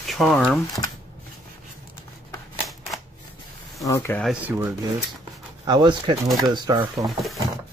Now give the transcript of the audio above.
Charm. Okay, I see where it is. I was cutting a little bit of styrofoam.